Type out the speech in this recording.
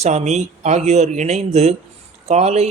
ஆகியோர் இணைந்து காலை.